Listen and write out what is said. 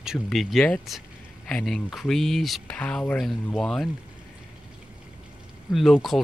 To beget and increase power in one, local.